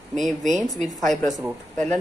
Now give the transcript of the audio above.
में veins with fibrous root. पहला।